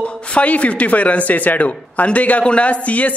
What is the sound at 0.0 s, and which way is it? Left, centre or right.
Speech, left.